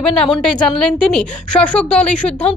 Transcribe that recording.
এমনটাই জানালেন তিনি। শাসক দল এই সিদ্ধান্ত।